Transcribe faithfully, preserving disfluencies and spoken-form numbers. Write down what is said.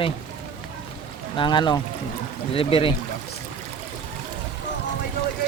Ng ano, delivery.